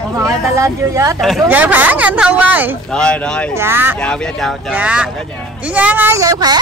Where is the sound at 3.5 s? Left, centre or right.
Centre.